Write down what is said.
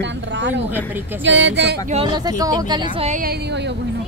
Tan raro. Uy, mujer, pero ¿y qué se hizo? Yo no sé cómo que lo hizo ella y digo yo, bueno.